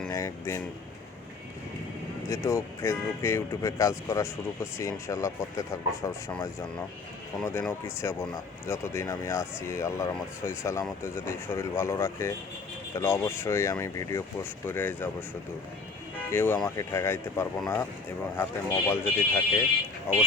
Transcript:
একদিন। যেহেতু ফেসবুকে ইউটিউবে কাজ করা শুরু করছি, ইনশাল্লাহ করতে থাকবো সব সময়ের জন্য, কোনোদিনও পিছাবো না যতদিন আমি আছি। আল্লাহর রহমত সহি সালামতে যদি শরীর ভালো রাখে তাহলে অবশ্যই আমি ভিডিও পোস্ট করেই যাব, শুধু কেউ আমাকে ঠেকাইতে পারবো না। এবং হাতে মোবাইল যদি থাকে অবশ্যই।